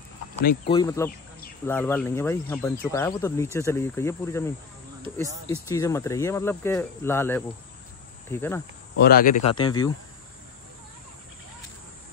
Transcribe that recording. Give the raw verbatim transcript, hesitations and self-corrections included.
नहीं कोई मतलब लाल वाल नहीं है भाई, यहाँ बन चुका है वो तो, नीचे चली गई है पूरी ज़मीन, तो इस इस चीज़ें मत रही है मतलब कि लाल है वो, ठीक है ना। और आगे दिखाते हैं व्यू।